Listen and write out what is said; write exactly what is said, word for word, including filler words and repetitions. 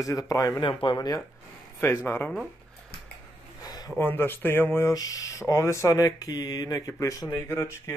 Da pravimo, nemam pojma ni ja. FaZe naravno. Onda šta imamo još? Ovde sad neki, neki plišane igračke.